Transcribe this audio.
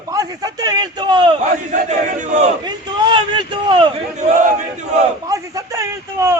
பாசிசத்தை வீழ்த்துவோம், வீழ்த்துவோம், வீழ்த்துவோம், பாசிசத்தை வீழ்த்துவோம்.